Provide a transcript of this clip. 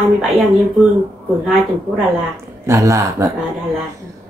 27 An Dương Vương, phường 2, thành phố Đà Lạt. Đà Lạt ạ. À, Đà Lạt.